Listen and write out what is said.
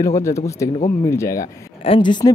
होगा ज़्यादा कुछ देखने को मिल जाएगा। एंड जिसने।